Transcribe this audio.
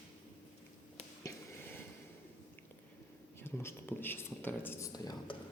Я думаю, що тут буде часа 30 стояти.